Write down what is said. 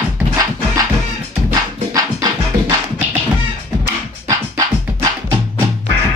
(no speech)